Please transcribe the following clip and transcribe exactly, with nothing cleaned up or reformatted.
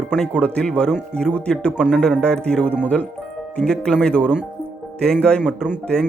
விற்பனை கூடத்தில் வரும் இருபத்தி எட்டு பன்னெண்டு ரெண்டாயிரத்தி இருபது முதல் திங்கட்கிழமை தோறும் தேங்காய் மற்றும் தேங்காய்.